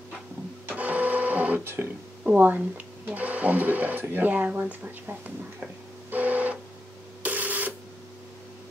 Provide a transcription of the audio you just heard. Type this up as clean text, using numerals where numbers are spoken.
Or a 2? 1, yeah. One's a bit better, yeah? Yeah, one's much better now. Okay.